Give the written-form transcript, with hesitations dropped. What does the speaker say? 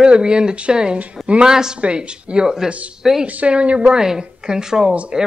Really begin to change my speech. The speech center in your brain controls.